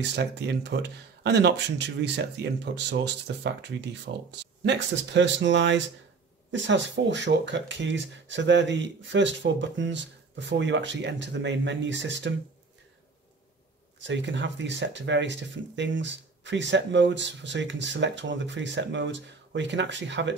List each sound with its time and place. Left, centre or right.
0.1 s speech: right
13.9 s speech: right